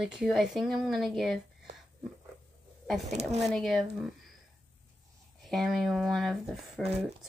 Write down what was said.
Cute. I think I'm gonna give Hammy one of the fruits.